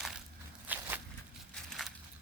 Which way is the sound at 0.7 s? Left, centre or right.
Centre.